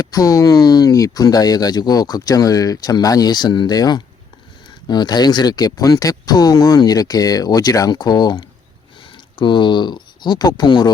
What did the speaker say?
태풍이 분다 해가지고 걱정을 참 많이 했었는데요. 다행스럽게 본 태풍은 이렇게 오질 않고 그 후폭풍으로.